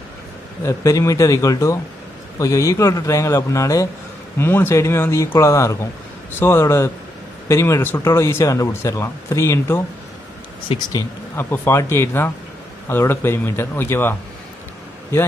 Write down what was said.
Perimeter equal to, okay, equal to triangle அப்படின்னாலே மூணு சைடுமே வந்து ஈக்குவலாக தான் இருக்கும். ஸோ அதோட பெரிமீட்டர் சுற்றளவு ஈஸியாக கண்டுபிடிச்சிடலாம். 3 இன்ட்டு 16, அப்போ 48 தான் அதோட பெரிமீட்டர். ஓகேவா? இதான்.